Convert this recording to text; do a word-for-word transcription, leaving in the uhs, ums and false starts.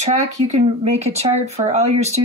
Track, you can make a chart for all your students.